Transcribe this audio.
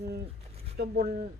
จมบุญ